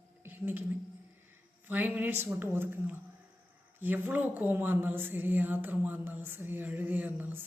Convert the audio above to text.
என்றைக்குமே 5 மினிட்ஸ் மட்டும் ஒதுக்குங்களா. எவ்வளோ கோவமாக இருந்தாலும் சரி, ஆத்திரமாக இருந்தாலும் சரி, அழுகையாக இருந்தாலும் சரி.